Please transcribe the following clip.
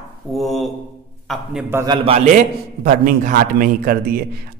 वो अपने बगल वाले बर्निंग घाट में ही कर दिए।